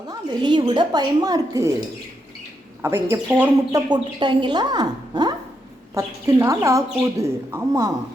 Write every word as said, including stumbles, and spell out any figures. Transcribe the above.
தான் வெளியே விட பயமாக இருக்குது. அவங்க போர் முட்டை போட்டுட்டாங்களா? ஆ, பத்து நாள் ஆக போகுது. ஆமாம்.